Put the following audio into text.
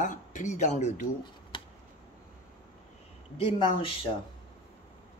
Pli dans le dos, des manches.